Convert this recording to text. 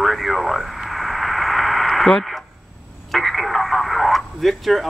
Radio Life. Go ahead. Victor.